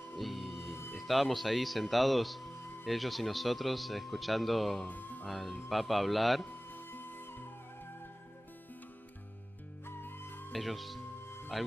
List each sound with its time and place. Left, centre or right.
0.2 s music: centre
0.9 s speech: centre
4.8 s speech: left
5.2 s speech: centre
6.5 s flute: left
9.8 s music: left
10.5 s speech: centre
11.2 s music: left